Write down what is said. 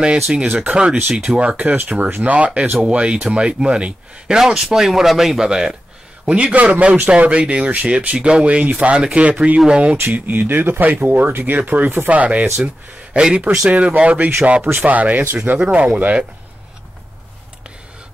Financing is a courtesy to our customers, not as a way to make money. And I'll explain what I mean by that. When you go to most RV dealerships, you go in, you find the camper you want, you do the paperwork to get approved for financing. 80% of RV shoppers finance. There's nothing wrong with that.